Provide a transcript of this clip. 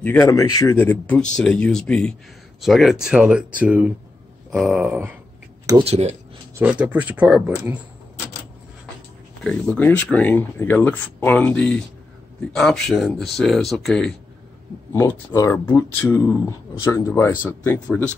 You got to make sure that it boots to that USB. So I got to tell it to go to that. So after I push the power button, okay, you look on your screen, you got to look on the option that says, okay, multi or boot to a certain device. I think for this